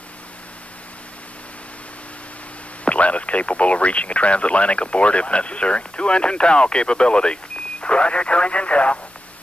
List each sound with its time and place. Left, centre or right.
2.8 s speech: left